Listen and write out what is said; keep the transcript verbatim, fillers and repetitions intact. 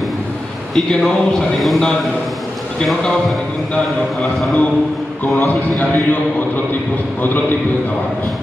Y que no usa ningún daño y que no causa ningún daño a la salud como lo hace el cigarrillo o otro tipo, otro tipo de tabacos.